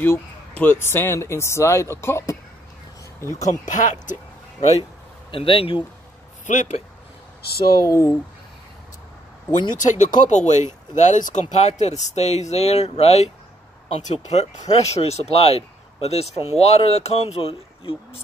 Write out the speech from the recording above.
You put sand inside a cup and you compact it, right? And then you flip it. So when you take the cup away, that is compacted, it stays there, right? Until pressure is applied, whether it's from water that comes or you.